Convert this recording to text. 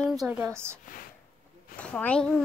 I guess. Playing.